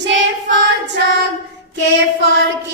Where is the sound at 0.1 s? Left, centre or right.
Right.